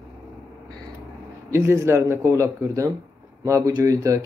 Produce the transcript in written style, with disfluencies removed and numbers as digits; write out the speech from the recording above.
Ildizlarni kovlab ko'rdim. Mana bu joyida.